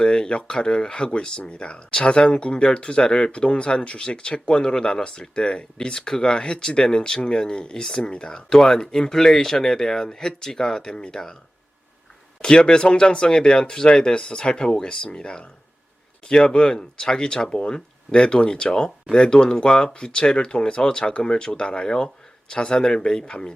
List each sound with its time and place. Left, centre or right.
0.0 s speech: centre
12.4 s speech: centre